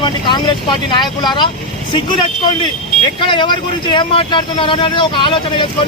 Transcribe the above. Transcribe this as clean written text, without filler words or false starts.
Congress party నాయకులారా, సిగ్గు తెచ్చుకోండి. ఎక్కడ ఎవరి గురించి ఏం మాట్లాడుతున్నారు అనేది ఒక ఆలోచన చేసుకోండి.